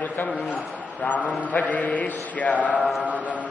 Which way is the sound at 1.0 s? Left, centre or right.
Left.